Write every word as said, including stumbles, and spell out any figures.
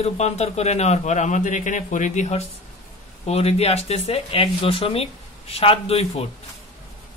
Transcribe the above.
রূপান্তর করে নেওয়ার পর আমাদের এখানে পরিধি পরিধি আসতেছে এক দশমিক সাত দুই ফুট।